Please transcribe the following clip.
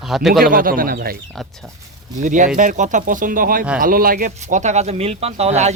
হাতে কলমে প্রমাণ। না ভাই। আচ্ছা, যদি রিয়াদ ভাইয়ের কথা পছন্দ হয়, ভালো লাগে, কথা কাজে মিল পান, তাহলে।